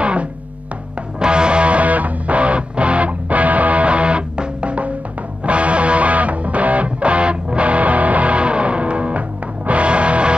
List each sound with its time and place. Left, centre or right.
0.0 s music: right